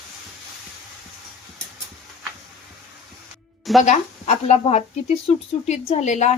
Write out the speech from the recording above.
बघा आपला भात किती सुटसुटीत झालेला.